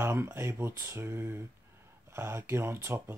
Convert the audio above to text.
Able to get on top of.